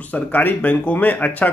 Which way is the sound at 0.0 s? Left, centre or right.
Left.